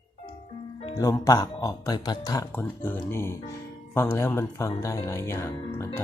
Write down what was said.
ลมปากออกไปปะทะคนอื่นนี่ ฟังแล้วมันฟังได้หลายอย่างมันท